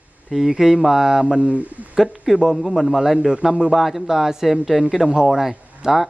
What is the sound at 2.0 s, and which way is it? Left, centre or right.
A man's voice, centre.